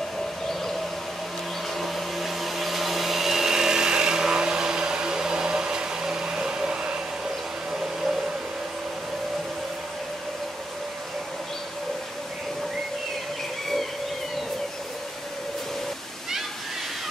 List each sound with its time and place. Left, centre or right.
1.8 s blender: centre
7.7 s hair dryer: centre